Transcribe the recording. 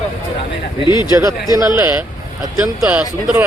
ಇಡೀ ಜಗತ್ತಿನಲ್ಲೇ ಅತ್ಯಂತ ಸುಂದರವಾಗಿ.